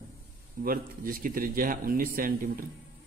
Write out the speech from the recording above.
वृत्त जिसकी त्रिज्या है 19 सेंटीमीटर।